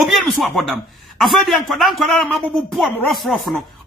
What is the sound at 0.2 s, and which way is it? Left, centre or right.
A man's voice, centre.